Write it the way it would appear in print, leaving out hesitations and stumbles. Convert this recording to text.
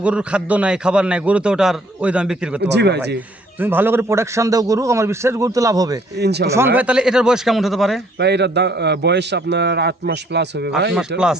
গরুর খাদ্য নাই, খাবার নাই, গরু তো ওটার ওই দাম বিক্রি করতে পারবে না। জি। তুমি ভালো করে প্রোডাকশন দাও গরু, আমার বিশ্বাস গরু তো লাভ হবে। ইনশাআল্লাহ। সোহান ভাই, তাহলে এটার বয়স কেমন হতে পারে? ভাই এটার বয়স আপনার 8 মাস প্লাস হবে ভাই। 8 মাস প্লাস।